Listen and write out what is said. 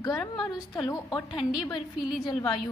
गर्म मरुस्थलों और ठंडी बर्फीली जलवायु।